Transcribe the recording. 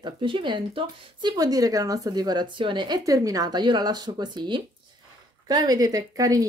A piacimento. Si può dire che la nostra decorazione è terminata, io la lascio così. Come vedete è carinissima.